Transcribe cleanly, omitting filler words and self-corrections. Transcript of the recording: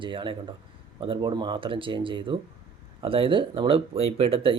ചെയ്യുകയാണെ കണ്ടോ, mother board മാത്രം change ചെയ്തു. അതായത് നമ്മൾ ഇപ്പോൾ എടുത്ത.